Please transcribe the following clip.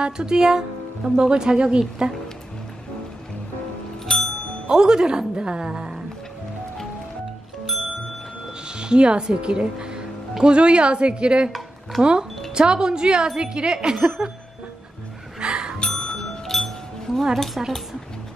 두두야, 넌 먹을 자격이 있다. 어이구, 잘한다. 이 아새끼래. 고조이 아새끼래. 어? 자본주의 아새끼래. 어, 알았어, 알았어.